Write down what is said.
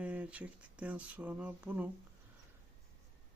Çektikten sonra bunu.